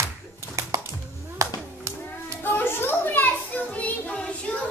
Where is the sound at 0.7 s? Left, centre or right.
Right.